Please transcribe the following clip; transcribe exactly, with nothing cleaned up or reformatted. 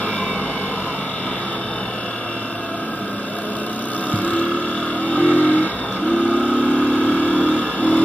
(no speech)